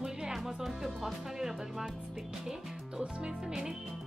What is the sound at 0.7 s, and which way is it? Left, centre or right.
Speech, centre.